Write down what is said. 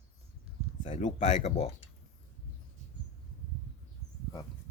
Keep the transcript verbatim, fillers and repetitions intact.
ใส่ลูกปลายกระบอก ครับ